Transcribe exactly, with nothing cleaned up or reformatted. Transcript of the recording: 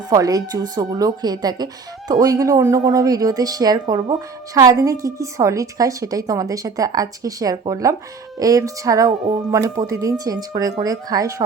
ফলের জুস ওগুলোও খেয়ে থাকে। তো ওইগুলো অন্য কোনো ভিডিওতে শেয়ার করব। সারাদিনে কী কী সলিড খায় সেটাই তোমাদের সাথে আজকে শেয়ার করলাম। এর ছাড়াও ও মানে প্রতিদিন চেঞ্জ করে করে খায়।